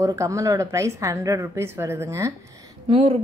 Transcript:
ஒரு கம்மலோட price 100 rupees வருதுங்க. 100.